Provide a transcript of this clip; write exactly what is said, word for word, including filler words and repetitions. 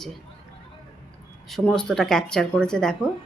সমস্তটা ক্যাপচার করেছে দেখো।